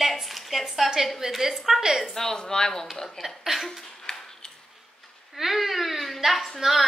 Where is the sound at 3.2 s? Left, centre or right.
Centre.